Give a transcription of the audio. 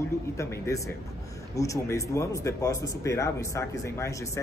E também dezembro. No último mês do ano, os depósitos superaram os saques em mais de